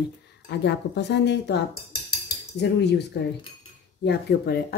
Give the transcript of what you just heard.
अगर आपको पसंद है तो आप ज़रूर यूज़ करें, ये आपके ऊपर है।